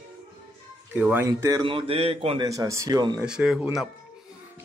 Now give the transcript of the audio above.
Que va interno de condensación. Esa es una.